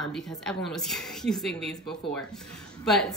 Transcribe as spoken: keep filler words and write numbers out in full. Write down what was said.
Because Evelyn was using these before. But